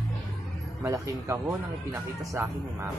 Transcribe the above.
Malaking kahon ang ipinakita sa akin ni Mama.